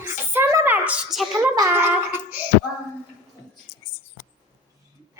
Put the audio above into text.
Sana bak, şu çakala bak.